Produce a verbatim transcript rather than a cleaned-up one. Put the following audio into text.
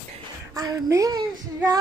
I miss y'all.